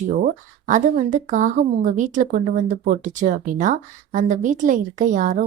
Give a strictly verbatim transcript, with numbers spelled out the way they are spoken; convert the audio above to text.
அதை வந்து காகம் உங்கள் வீட்டில் கொண்டு வந்து போட்டுச்சு அப்படின்னா அந்த வீட்டில் இருக்க யாரோ.